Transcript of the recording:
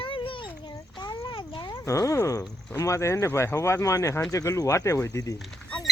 હા, અમારે એને ભાઈ સવારમાં અને સાંજે ગલું વાટે હોય દીદી.